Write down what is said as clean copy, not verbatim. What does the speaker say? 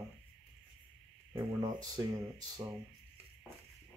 And we're not seeing it, so.